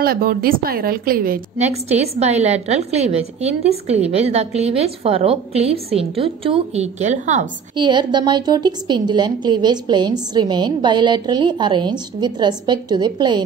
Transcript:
About the spiral cleavage. Next is bilateral cleavage. In this cleavage, the cleavage furrow cleaves into two equal halves. Here, the mitotic spindle and cleavage planes remain bilaterally arranged with respect to the plane.